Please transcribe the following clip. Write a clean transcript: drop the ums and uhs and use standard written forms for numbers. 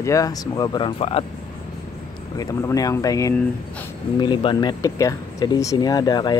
Aja, semoga bermanfaat bagi teman-teman yang pengen memilih ban matic ya. Jadi di sini ada kayak